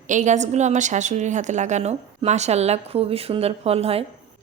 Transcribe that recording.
এই গাছগুলো আমার শাশুড়ির হাতে লাগানো, মাশাআল্লাহ খুবই সুন্দর ফল হয়।